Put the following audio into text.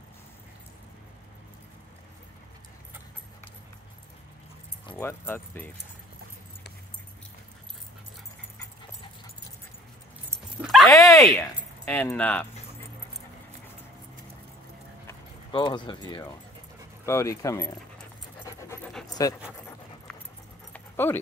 What a thief. Hey! Enough. Both of you. Bodie, come here. Sit. Bodie.